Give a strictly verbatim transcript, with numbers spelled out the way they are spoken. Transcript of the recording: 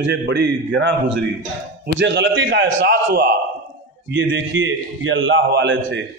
मुझे बड़ी गिरा गुजरी, मुझे गलती का एहसास हुआ। ये देखिए, ये अल्लाह वाले थे।